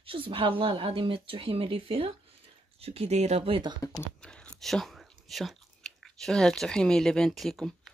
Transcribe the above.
شو سبحان الله العظيم هاد التحيمه اللي فيها شو كي دايرة بيضة. شو شو شو هاد التحيمه اللي بانت لكم.